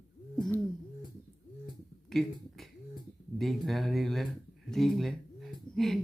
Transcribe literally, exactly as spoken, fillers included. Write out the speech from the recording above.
กิ๊ก ดิ้งแล้วดิ้งแล้วดิ้งแล้ว